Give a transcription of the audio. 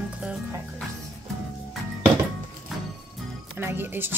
Club crackers. And I get this.